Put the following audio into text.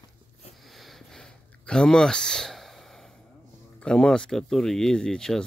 КамАЗ. КамАЗ, который ездит сейчас.